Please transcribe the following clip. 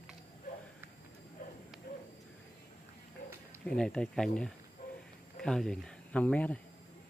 Cái này tay cành nữa, cao chừng 5 mét này.